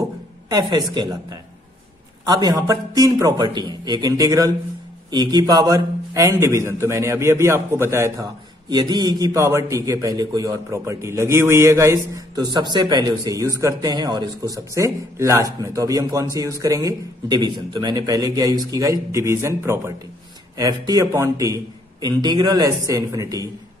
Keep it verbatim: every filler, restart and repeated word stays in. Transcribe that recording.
F S कहलाता है। अब यहां पर तीन प्रॉपर्टी हैं, एक इंटीग्रल, ई की power and division. तो मैंने अभी अभी आपको बताया था यदि ई की पावर टी के पहले कोई और प्रॉपर्टी लगी हुई है गाइस तो सबसे पहले उसे यूज करते हैं और इसको सबसे लास्ट में। तो अभी हम कौन सी यूज करेंगे, डिवीजन। तो मैंने पहले क्या यूज की guys, division property. F T upon T integral S से इन्फिनिटी।